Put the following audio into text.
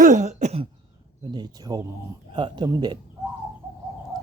วันนี้ชมพระสมเด็จ